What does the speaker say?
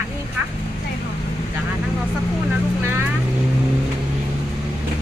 นี่คะ ใช่ค่ะ จ้านั่งรอสักครู่นะลูกนะ